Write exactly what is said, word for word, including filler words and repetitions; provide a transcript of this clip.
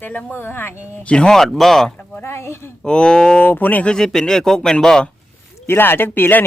แต่ละมือหาย คิดฮอดบ่ แล้วบ่ได้ โอ้ผู้นี้คือสิเป็นเอื้อยกกแม่นบ่ อีหล่าจักปีแล้ว?